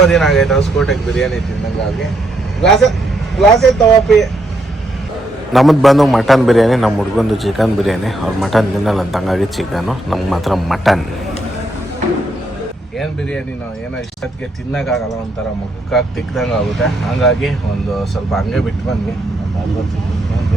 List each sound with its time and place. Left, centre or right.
0.1 s a man's voice: centre
3.3 s a man's voice: centre
5.5 s a man's voice: centre
14.7 s a man's voice: centre